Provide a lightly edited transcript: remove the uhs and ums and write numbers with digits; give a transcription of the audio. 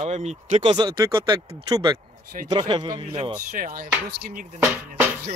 I tylko ten czubek trochę wywinęło. 3, a w ruskim nigdy nam się nie zdarzyło.